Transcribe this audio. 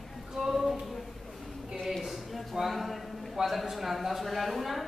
Que es cuántas personas han andado sobre la luna.